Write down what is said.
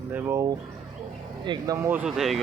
એટલે બહુ એકદમ ઓછું થઈ ગયું.